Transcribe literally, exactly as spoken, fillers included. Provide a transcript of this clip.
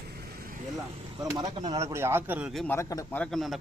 எல்லாம் அப்புறம் மரக்கன்று நடக்கூடிய ஆக்கர் இருக்குது. மரக்கன்று மரக்கன்று.